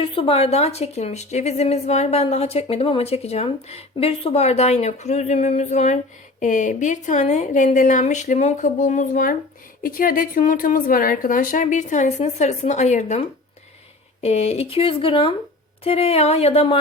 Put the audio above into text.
Bir su bardağı çekilmiş cevizimiz var. Ben daha çekmedim ama çekeceğim. Bir su bardağı yine kuru üzümümüz var. Bir tane rendelenmiş limon kabuğumuz var. 2 adet yumurtamız var arkadaşlar. Bir tanesinin sarısını ayırdım. 200 gram tereyağı ya da